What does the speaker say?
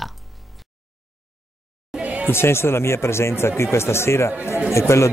Il senso della mia presenza qui questa sera è quello